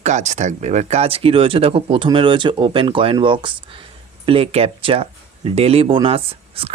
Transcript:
কাজ থাকবে। এবার কাজ কি রয়েছে দেখো, প্রথমে রয়েছে open coin box, play captcha, daily bonus,